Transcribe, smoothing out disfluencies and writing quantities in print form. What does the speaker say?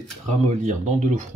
Ramollir dans de l'eau froide.